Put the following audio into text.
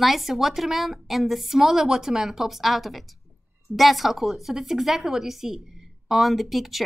Slice a watermelon and the smaller watermelon pops out of it. That's how cool it is. So that's exactly what you see on the picture.